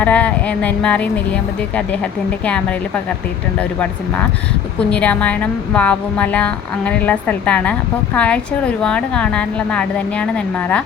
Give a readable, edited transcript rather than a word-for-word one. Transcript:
നെന്മാറയും നെല്ലിയാമ്പതിയൊക്കെ അദ്ദേഹത്തിന്റെ ക്യാമറയിൽ പകർത്തിയിട്ടുണ്ട് ഒരുപാട് സിനിമ. കുഞ്ഞിരാമായണം, വാവുമല അങ്ങനെയുള്ള സ്ഥലത്താണ്. അപ്പോൾ കാഴ്ചകൾ ഒരുപാട് കാണാനുള്ള നാട് തന്നെയാണ് നെന്മാറ.